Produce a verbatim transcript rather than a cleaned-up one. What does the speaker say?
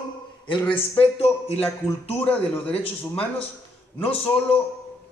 El respeto y la cultura de los derechos humanos, no solo